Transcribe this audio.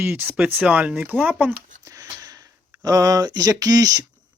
Спеціальний клапан, який